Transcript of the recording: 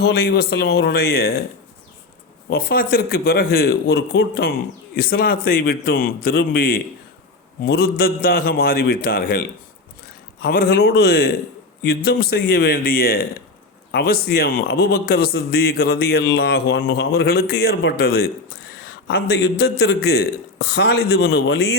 அலைஹி வஸல்லம் அவருடைய வஃபாத்திற்கு பிறகு ஒரு கூட்டம் இஸ்லாத்தை விட்டும் திரும்பி முர்தத்தாக மாறிவிட்டார்கள். அவர்களோடு யுத்தம் செய்ய வேண்டிய அவசியம் அபூபக்கர் சித்தீக் ரலியல்லாஹு அன்ஹு அவர்களுக்கு ஏற்பட்டது. அந்த யுத்தத்திற்கு ஹாலித் இப்னு வலீத்.